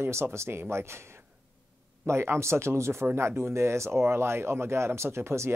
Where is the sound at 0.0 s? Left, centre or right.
Right.